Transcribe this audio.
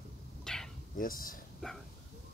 10. Yes. 11.